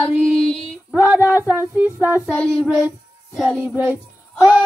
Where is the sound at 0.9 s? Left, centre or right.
Right.